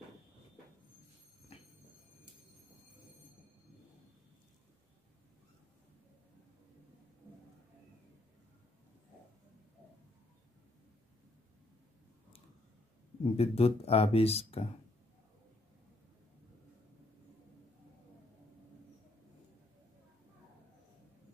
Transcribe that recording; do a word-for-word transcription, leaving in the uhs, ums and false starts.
विद्युत आवेश का।